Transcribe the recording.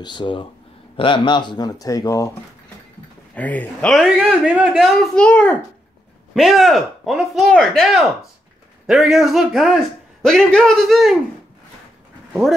So that mouse is going to take off. There he is. Oh, there he goes, Mimo, down on the floor. Mimo, on the floor, down. There he goes. Look, guys. Look at him go with the thing. Where'd